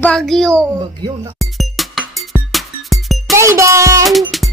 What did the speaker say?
Bagyo. Bagyo na. Jaden!